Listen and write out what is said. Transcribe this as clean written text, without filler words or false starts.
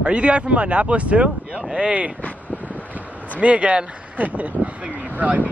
Are you the guy from Annapolis too? Yep. Hey, it's me again. I figured you'd probably be